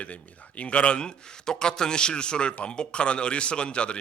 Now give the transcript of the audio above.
됩니다. 인간은 똑같은 실수를 반복하는 어리석은 자들입니다.